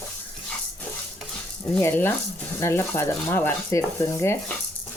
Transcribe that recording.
இது எல்லாம் நல்லா பதமாக வறுத்து எடுத்துங்க.